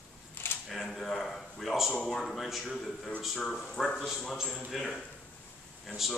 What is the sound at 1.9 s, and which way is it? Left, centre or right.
Speech, centre.